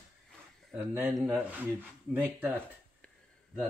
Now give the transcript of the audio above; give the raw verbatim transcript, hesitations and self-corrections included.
And then uh, you make that. That.